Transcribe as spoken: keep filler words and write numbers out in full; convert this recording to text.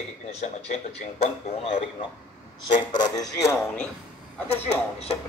Quindi siamo a centocinquantuno e arrivano sempre adesioni, adesioni sempre.